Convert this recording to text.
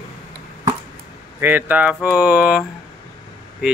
Betavo.